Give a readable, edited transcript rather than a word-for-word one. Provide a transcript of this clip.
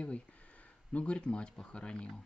Ну, говорит, мать похоронил.